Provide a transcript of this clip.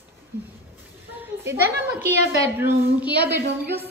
இதான் நம்ம கியா பெட்ரூம். கியா பெட்ரூம்.